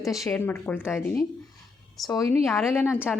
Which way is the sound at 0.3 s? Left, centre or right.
Left.